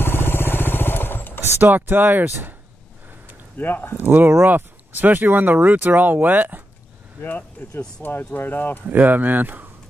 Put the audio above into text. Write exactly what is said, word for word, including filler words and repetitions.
Stock tires. Yeah. A little rough, especially when the roots are all wet. Yeah, it just slides right off. Yeah, man.